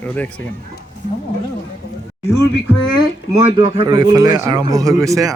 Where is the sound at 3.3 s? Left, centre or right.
Right.